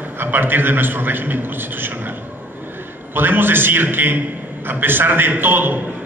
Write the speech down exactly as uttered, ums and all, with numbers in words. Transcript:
A partir de nuestro régimen constitucional. Podemos decir que, a pesar de todo,